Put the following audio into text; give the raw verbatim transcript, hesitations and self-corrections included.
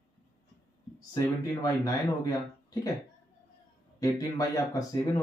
Seventeen by nine हो गया, ठीक है, एटीन बाई आपका सेवन।